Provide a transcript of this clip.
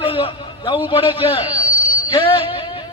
જવું પડે છે કે.